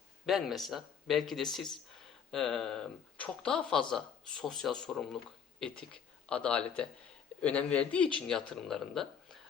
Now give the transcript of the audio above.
Ben mesela, belki de siz çok daha fazla sosyal sorumluluk, etik, adalete önem verdiği için yatırımlarında.